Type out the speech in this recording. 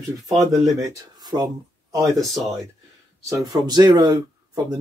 We find the limit from either side. So from 0, from the